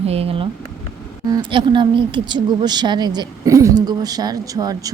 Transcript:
হয়ে গেল। এখন আমি কিছু গোবর সার, এই যে গোবর সার ঝড়।